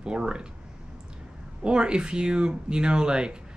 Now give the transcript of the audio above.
Borrow it. Or if you, you know, like.